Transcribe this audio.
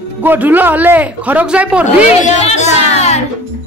গধূলা হলে ঘৰক যাই পঢ়বি।